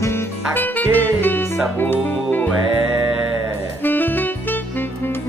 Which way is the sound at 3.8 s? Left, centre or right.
Left.